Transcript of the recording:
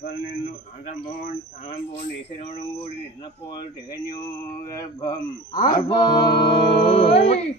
നിന്നു ആണ്ടം പൂണ്ട് ഈശ്വരനോടും കൂടി നിന്നപ്പോൾ തികഞ്ഞു ഗർഭം. ആർപ്പോയ്.